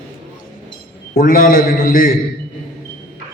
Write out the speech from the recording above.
ಉಳ್ಳಾಲನಲ್ಲಿ.